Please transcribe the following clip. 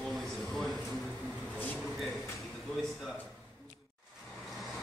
I za brojne druge kulturne udruge i da doista.